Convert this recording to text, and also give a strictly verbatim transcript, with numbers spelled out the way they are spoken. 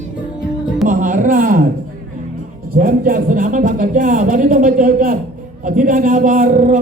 มหาราช แชมป์จากสนามมันผักกันเจ้า วันนี้ต้องมาเจอกับอธิดานาวาร